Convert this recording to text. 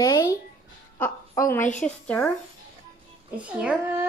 Today, oh, my sister is here.